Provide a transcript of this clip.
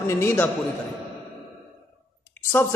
अपनी नींद आप पूरी करें। सबसे।